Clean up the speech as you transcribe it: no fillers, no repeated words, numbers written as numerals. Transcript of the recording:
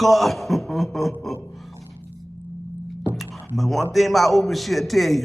But one thing about Uber, she'll tell you.